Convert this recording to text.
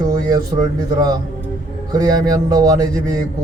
주 예수를 믿으라. 그리하면 너와 네 집이.